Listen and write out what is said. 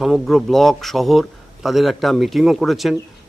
সমগ্র ব্লক শহর তাদের একটা মিটিংও করেছেন।